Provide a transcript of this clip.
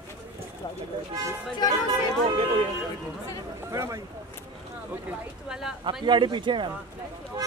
आपकी गाड़ी पीछे है मैम।